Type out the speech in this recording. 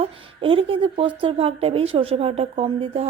এখানে কিন্তু পোস্তর ভাগটা বেশি, সর্ষের ভাগটা কম দিতে হবে।